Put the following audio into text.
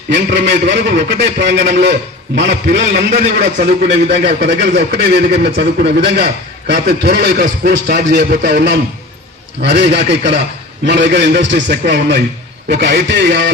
Intermediate వరకు ఒకటే ప్రాంగణంలో మన పిల్లలందరినీ కూడా చదువుకునే విధంగా ఒక దగ్గర ఒకటే వేదిక మీద చదువుకునే విధంగా కాకపోతే త్వరలో ఇక్కడ స్కూల్ స్టార్ట్ చేయబోతా ఉన్నాం. అదే కాక ఇక్కడ మన దగ్గర ఇండస్ట్రీస్ ఎక్కువ ఉన్నాయి. ఒక ఐటీఐ కావాలి.